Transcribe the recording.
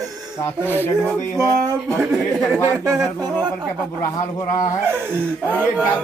रास्ते में डेड हो गई है और ये परिवार जो है रो रो करके अब बुरा हाल हो रहा है। और ये।